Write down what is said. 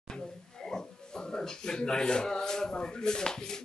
Where's Nyla?